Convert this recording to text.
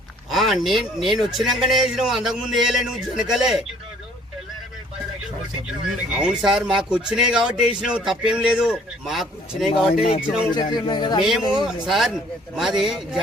నేను వచ్చినాకనే వేసినావు, అంతకుముందు వేయలే, నువ్వు జనకలే. అవును సార్, మాకు వచ్చినాయి కాబట్టి వేసినావు, తప్పేం లేదు. మాకు వచ్చినాయి కాబట్టి ఇచ్చినావు మేము సార్. మాది.